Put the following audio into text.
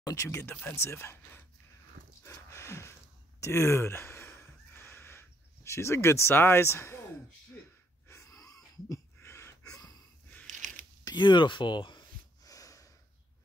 Don't you get defensive. Dude. She's a good size. Oh, shit. Beautiful.